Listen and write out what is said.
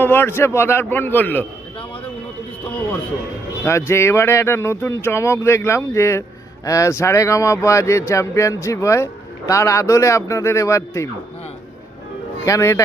বর্ষে পদার্পণ করলো। এটা আমাদের 29তম বর্ষ। আচ্ছা, এবারে একটা নতুন চমক দেখলাম যে সারেগামাপা যে চ্যাম্পিয়নশিপ হয় তার আদলে আপনাদের এবার থিম। হ্যাঁ। কেন এটা?